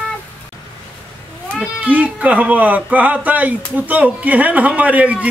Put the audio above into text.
की कहब, कहता ई पुतोह केहन हमर एक।